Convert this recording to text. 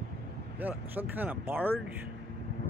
Got some kind of barge?